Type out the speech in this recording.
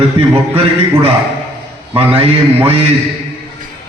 ప్రతి ఒక్కరికి కూడా మా నయీం, మొయిజ్,